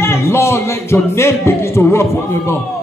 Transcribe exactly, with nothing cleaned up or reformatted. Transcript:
Lord, let your name begin to work for me, God.